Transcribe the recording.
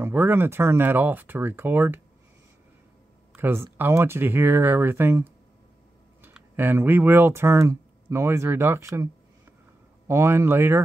And we're going to turn that off to record because I want you to hear everything. And we will turn noise reduction on later.